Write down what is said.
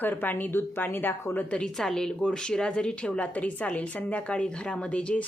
पाणी, दूध पाणी दाखवलं तरी चालेल, गोड शिरा जरी ठेवला तरी चालेल. संध्याकाळी घरामध्ये जे